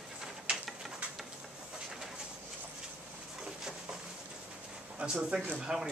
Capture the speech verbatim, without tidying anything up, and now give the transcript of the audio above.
And so think of how many